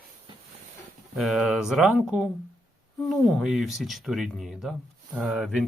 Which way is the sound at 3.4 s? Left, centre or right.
Centre.